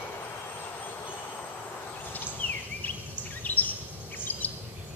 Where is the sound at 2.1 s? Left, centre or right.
Left.